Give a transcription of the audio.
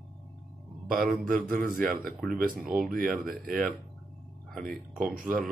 Barındırdığınız yerde, kulübesinin olduğu yerde eğer hani komşular